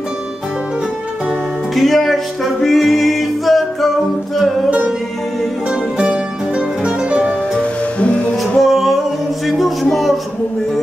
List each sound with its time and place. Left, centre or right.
1.8 s music: centre
4.6 s music: right
8.5 s music: centre